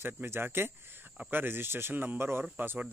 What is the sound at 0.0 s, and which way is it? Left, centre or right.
Speech, right.